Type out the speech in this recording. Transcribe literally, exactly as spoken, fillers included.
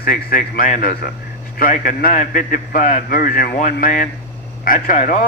Six six, man. There's a Striker nine fifty-five version one, man. I tried all.